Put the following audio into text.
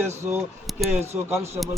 KSO, constable.